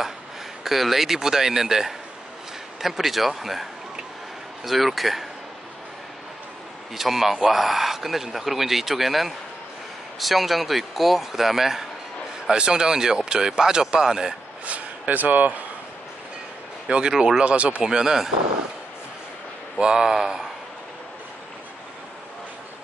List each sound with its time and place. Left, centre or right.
0.7 s speech: centre
4.6 s speech: centre
7.0 s speech: centre
12.4 s speech: centre
14.7 s speech: right
16.9 s speech: right
17.8 s speech: centre
19.8 s speech: centre